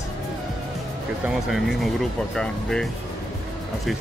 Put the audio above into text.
Que estamos en el mismo grupo acá de aficionados.